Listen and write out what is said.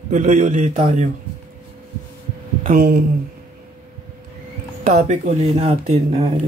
Tuloy ulit tayo. Ang topic uli natin ay